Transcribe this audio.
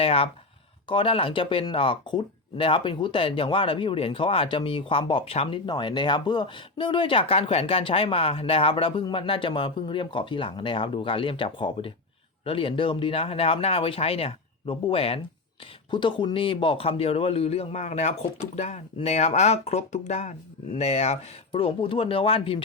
นะครับ ก็ด้านหลังจะเป็นคุดนะครับเป็นคุดแต่อย่างว่านะพี่เหรียญเขาอาจจะมีความบอบช้ำนิดหน่อยนะครับ เพื่อเนื่องด้วยจากการแขวนการใช้มานะครับแล้วเพิ่งน่าจะมาเพิ่งเลี่ยมกรอบที่หลังนะครับ ดูการเลี่ยมจับขอบไปดิ แล้วเหรียญเดิมดีนะครับหน้าไว้ใช้เนี่ยหลวงปู่แหวน พุทธคุณนี่บอกคำเดียวเลยว่าลือเรื่องมากนะครับ ครบทุกด้านนะครับครบทุกด้านนะครับหลวงปู่ทวดเนื้อว่านพิมพ์